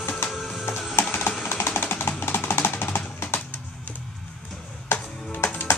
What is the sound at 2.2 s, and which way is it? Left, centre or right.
Music, left.